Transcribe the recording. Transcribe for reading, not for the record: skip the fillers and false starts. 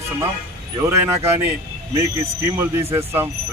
ఎవరైనా కానీ మీకు ఈ స్కీములు తీసేస్తాం.